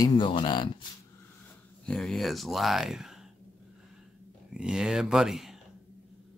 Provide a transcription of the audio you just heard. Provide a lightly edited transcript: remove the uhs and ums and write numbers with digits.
Going on. There he is, live. Yeah, buddy.